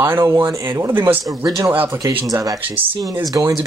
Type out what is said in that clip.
Final one, and one of the most original applications I've actually seen, is going to